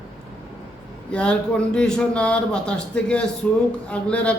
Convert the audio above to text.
Air conditioner বাতাস থেকে চোখ আগলে রাখতে।